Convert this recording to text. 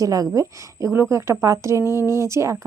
লাগবে। এগুলোকে একটা পাত্রে নিয়ে নিয়েছি আর।